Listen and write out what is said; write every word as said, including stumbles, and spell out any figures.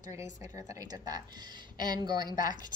Three days later that I did that. And going back